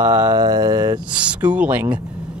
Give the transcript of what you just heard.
schooling.